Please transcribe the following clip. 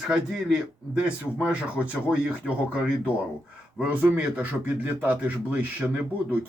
Сходили десь в межах оцього їхнього коридору. Ви розумієте, що підлітати ж ближче не будуть.